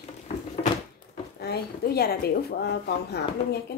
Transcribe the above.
Đây, túi da đà điểu còn hộp luôn nha. Cái